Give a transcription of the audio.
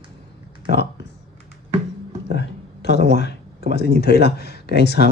Đó. Đây, thoát ra ngoài, các bạn sẽ nhìn thấy là cái ánh sáng.